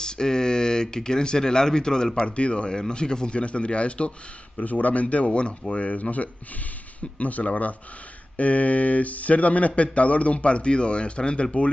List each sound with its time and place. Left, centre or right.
0.0 s speech: left
2.2 s speech: left
2.7 s speech: left
4.6 s a man's voice: left
5.1 s speech: left
5.9 s a man's voice: left